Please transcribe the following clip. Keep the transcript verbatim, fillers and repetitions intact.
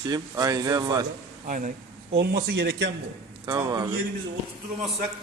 Aynen var. Aynen. Olması gereken bu. Ampul Tamam abi. Yerimizi oturtturmazsak.